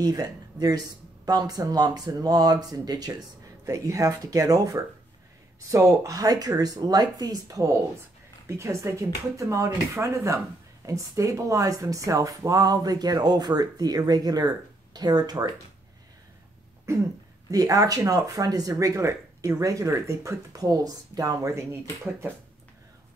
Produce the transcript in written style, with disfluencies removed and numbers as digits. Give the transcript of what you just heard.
There's bumps and lumps and logs and ditches that you have to get over. So hikers like these poles because they can put them out in front of them and stabilize themselves while they get over the irregular territory. The action out front is irregular. They put the poles down where they need to put them.